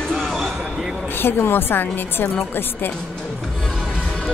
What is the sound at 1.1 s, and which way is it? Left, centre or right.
A woman's voice, left.